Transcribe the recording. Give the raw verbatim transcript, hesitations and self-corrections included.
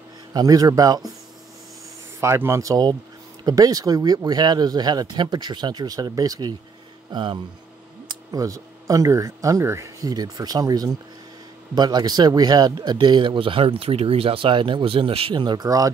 Um, these are about five months old. But basically, we, what we had is it had a temperature sensor that it basically um, was under underheated for some reason. But like I said, we had a day that was a hundred and three degrees outside, and it was in the in the garage.